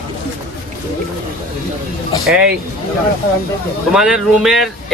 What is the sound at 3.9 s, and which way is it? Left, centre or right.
Speech, centre.